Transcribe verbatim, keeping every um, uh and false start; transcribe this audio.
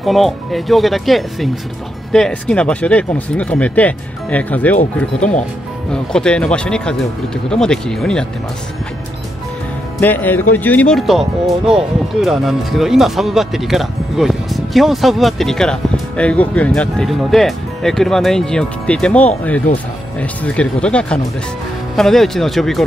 この上下だけスイングすると。で、好きな場所でこのスイングを止めて、え風を送ることも、固定の場所に風を送るということもできるようになってます。はい。で、えー、これじゅうにボルトのクーラーなんですけど、今サブバッテリーから動いてます。基本サブバッテリーから動くようになっているので、車のエンジンを切っていても動作し続けることが可能です。なので、うちのちょびころ